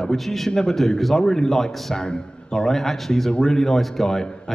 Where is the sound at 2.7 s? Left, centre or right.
Centre.